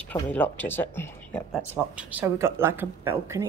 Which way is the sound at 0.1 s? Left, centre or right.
Centre.